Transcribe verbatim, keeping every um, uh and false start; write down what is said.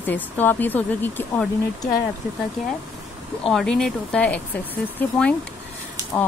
तो आप ये सोचोगे कि ऑर्डिनेट क्या है, एब्सिसा क्या है। तो ऑर्डिनेट होता है एक्स एक्सिस के पॉइंट। और।